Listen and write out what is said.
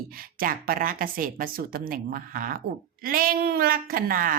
จากปราเกษตรมาสู่ตำแหน่งมหาอุดเล็งลัคนา